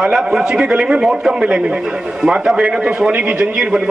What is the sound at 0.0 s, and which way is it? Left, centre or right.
A man's voice, centre.